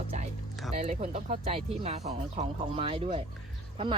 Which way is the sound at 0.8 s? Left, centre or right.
Centre.